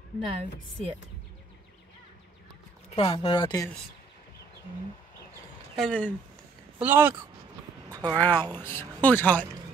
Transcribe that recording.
No, sit. Try like this. And then a lot of crowds. Oh, it's hot.